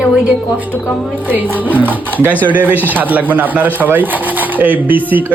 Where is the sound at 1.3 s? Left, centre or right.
Right.